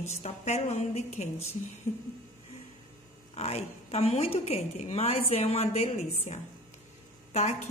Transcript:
Tá pelando de quente. Ai, tá muito quente, mas é uma delícia. Tá aqui.